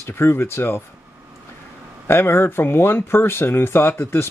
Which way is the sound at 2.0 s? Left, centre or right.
Left.